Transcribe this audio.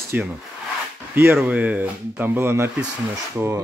Стену. Первые, там было написано, что...